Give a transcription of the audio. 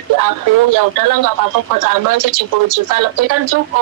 Aku ya udahlah, nggak apa-apa, buat amal 70 juta lebih kan cukup.